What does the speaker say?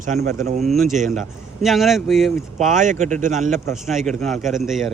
പരത്തണ്ട, ഒന്നും ചെയ്യണ്ട. ഇനി അങ്ങനെ ഈ പായൊക്കെ ഇട്ടിട്ട് നല്ല പ്രശ്നമായി കിടക്കുന്ന ആൾക്കാർ എന്ത് ചെയ്യാറ്?